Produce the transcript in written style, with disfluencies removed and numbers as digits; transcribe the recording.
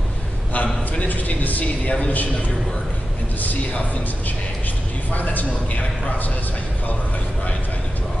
It's been interesting to see the evolution of your work and to see how things have changed. Do you find that's an organic process, how you color, how you write, how you draw?